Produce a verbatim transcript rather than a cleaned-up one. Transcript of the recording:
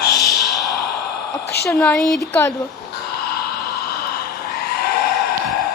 Arkadaşlar, nane yedik galiba.